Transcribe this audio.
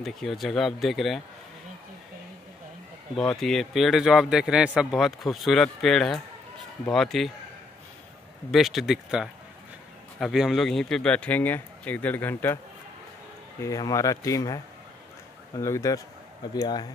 देखिए वो जगह आप देख रहे हैं, बहुत ही ये पेड़ जो आप देख रहे हैं सब बहुत खूबसूरत पेड़ है, बहुत ही बेस्ट दिखता है। अभी हम लोग यहीं पे बैठेंगे 1-1.5 घंटा। ये हमारा टीम है, हम लोग इधर अभी आए हैं।